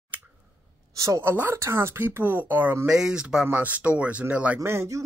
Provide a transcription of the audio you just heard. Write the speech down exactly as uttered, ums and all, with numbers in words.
So a lot of times people are amazed by my stories and they're like, man, you